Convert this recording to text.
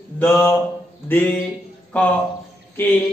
દ, દે, ક, કે.